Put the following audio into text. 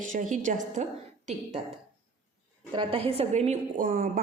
पेक्षाही जास्त टिकतात. तर आता हे सगळे मी.